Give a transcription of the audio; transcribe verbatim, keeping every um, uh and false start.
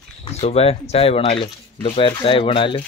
सुबह चाय बना लो, दोपहर चाय बना लो।